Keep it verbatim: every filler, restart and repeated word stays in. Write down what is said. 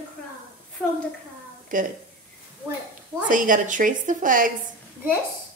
Crowd. From the crowd. Good. What? What? So you gotta trace the flags. This?